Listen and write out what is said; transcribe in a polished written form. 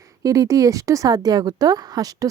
ಈ ರೀತಿ ಎಷ್ಟು ಸಾಧ್ಯ ಆಗುತ್ತೋ ಅಷ್ಟು.